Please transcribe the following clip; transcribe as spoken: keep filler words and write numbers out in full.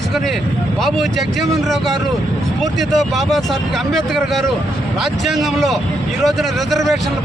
తీసుకుని బాబు జగ్జీవన్ రామ్ గారు స్ఫూర్తితో బాబాసాహెబ్ అంబేద్కర్ గారు రాజ్యాంగంలో ఈ రోజున రిజర్వేషన్లు.